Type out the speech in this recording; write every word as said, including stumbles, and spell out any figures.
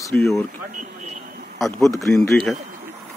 दूसरी ओर अद्भुत ग्रीनरी है।